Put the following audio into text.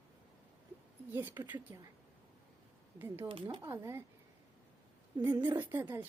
Є почуття один до одного, але не росте далі.